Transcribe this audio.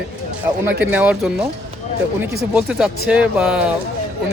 ওনাকে নেওয়ার জন্য। তো উনি কিছু বলতে চাচ্ছে বা উনি।